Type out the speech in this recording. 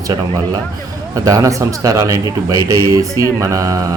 వల్ల దహన సంస్కారాలు ఏంటి బయట వేసి మన.